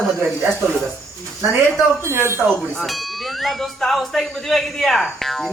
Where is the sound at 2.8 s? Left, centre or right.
Centre.